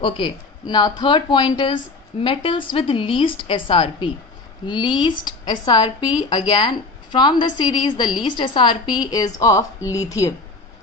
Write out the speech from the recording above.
Okay, now third point is metals with least SRP. Least SRP, again from the series, the least SRP is of lithium.